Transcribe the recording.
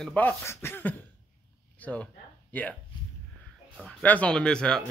In the box. So, yeah. That's the only mishap.